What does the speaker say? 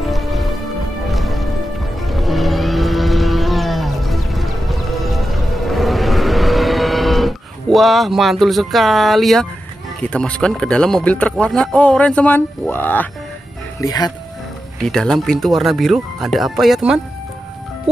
Wah, mantul sekali ya. Kita masukkan ke dalam mobil truk warna orange teman. Wah, lihat di dalam pintu warna biru ada apa ya teman?